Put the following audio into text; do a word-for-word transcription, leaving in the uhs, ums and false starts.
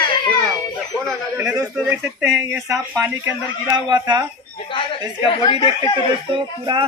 चलिए दोस्तों देख सकते हैं ये सांप पानी के अंदर गिरा हुआ था। तो इसका बॉडी देख सकते हैं दोस्तों पूरा।